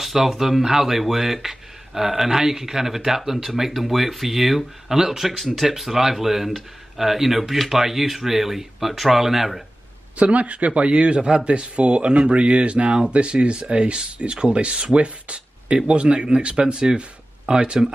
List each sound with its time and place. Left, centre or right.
0.0 s speech: centre
4.9 s speech: centre
5.6 s speech: centre
10.1 s speech: right